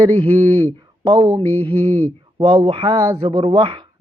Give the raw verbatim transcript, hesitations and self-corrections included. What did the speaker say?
হি কওমিহি, wow হা জবর ওয়াহ।